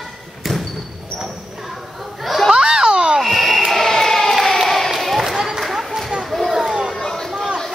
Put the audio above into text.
Oh!